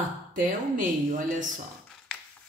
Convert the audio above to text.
Até o meio, olha só.